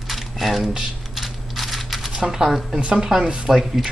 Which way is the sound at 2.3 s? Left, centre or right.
Centre.